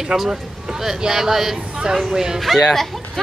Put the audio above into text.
Camera. But yeah, that was so weird. Yeah.